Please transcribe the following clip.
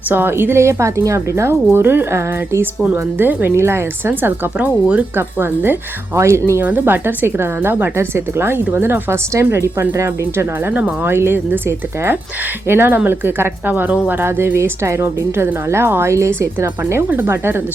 So இதிலேயே பார்த்தீங்க அப்படின்னா ஒரு டீஸ்பூன் வந்து வெனிலா எசன்ஸ், அதுக்கப்புறம் ஒரு கப் வந்து ஆயில். நீங்கள் வந்து பட்டர் சேர்க்குறதா இருந்தால் பட்டர் சேர்த்துக்கலாம். இது வந்து நான் first time ready பண்ணுறேன் அப்படின்றனால நம்ம ஆயிலே வந்து சேர்த்துட்டேன். ஏன்னா நம்மளுக்கு கரெக்டாக வரும் வராது, வேஸ்ட் ஆயிரும் அப்படின்றதுனால ஆயிலே சேர்த்து நான் பண்ணேன். உங்கள்கிட்ட பட்டர் இருந்துச்சு.